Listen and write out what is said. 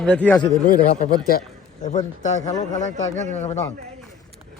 เวทีอาสิได้ลุยนะครับไปเพิ่นแจะไปเพิ่นจ่ายค่าลงค่าแรงจ่ายเงินกันครับพี่น้อง